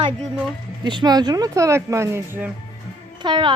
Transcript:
Macunu. Diş macunu mu tarak mı anneciğim? Tarak.